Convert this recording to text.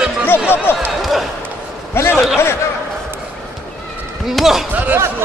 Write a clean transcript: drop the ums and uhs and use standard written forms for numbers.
Бро, бро, бро. Колено, колено.